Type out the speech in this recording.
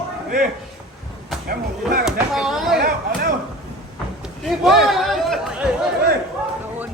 นี่ แชมป์6.5กับแชมป์เอาแล้วเอาแล้ว อีกบอย เฮ้ย โดน